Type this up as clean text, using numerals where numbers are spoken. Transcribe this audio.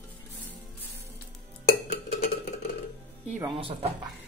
Y vamos a tapar.